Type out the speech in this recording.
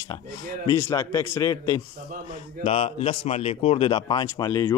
20 لاکھ فکس ریټ دی. دا 10 مرلې کور دی، دا 5 مرلې.